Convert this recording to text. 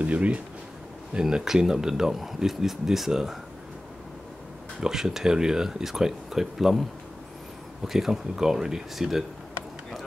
Surgery and clean up the dog. This Yorkshire Terrier is quite plump. Okay, come, we go already. See that.